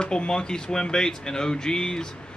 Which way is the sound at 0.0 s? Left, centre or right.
Left.